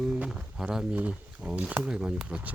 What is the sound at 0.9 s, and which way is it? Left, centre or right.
Speech, right.